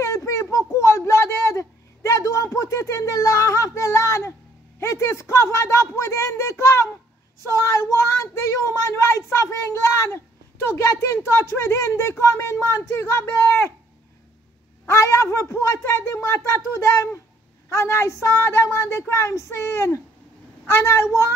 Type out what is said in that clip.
Kill people cold-blooded. They don't put it in the law of the land. It is covered up with INDECOM. So I want the human rights of England to get in touch with INDECOM in Montego Bay. I have reported the matter to them and I saw them on the crime scene. And I want